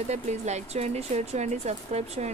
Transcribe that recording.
అయితే please like చేయండి, share చేయండి, సబ్స్క్రైబ్ చేయండి.